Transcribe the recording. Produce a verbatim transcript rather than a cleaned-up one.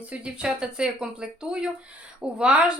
Дівчата, це я комплектую уважно.